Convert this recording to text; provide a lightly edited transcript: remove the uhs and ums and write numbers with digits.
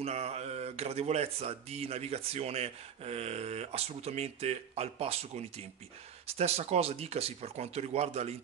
Una gradevolezza di navigazione assolutamente al passo con i tempi. Stessa cosa dicasi per quanto riguarda le